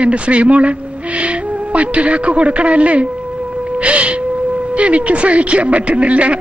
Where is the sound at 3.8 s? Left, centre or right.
Right.